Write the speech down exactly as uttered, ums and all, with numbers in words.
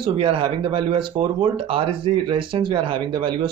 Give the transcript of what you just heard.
So we are having the value as four volt. R is the resistance, we are having the value as